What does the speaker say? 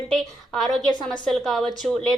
అంటే ఆరోగ్య సమస్యలు కావచ్చు, లేదా.